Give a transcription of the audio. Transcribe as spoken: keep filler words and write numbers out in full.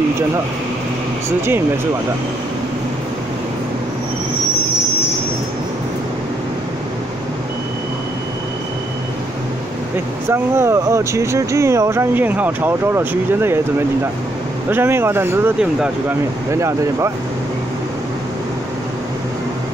区间特，实境美术馆站。哎，三二二七是经由山线号潮州的区间，这也准备进站。而下面馆等都是电大区关面，人家再见，拜拜。